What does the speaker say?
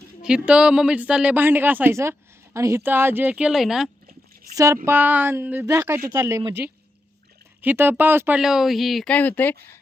हिथं मम्मीचं चाललंय भांडे घासायचं आणि हिथं आज जे केलंय ना सरपान झाकायचं चाललंय. म्हणजे हिथं पाऊस पडल्यावर ही काय होतंय.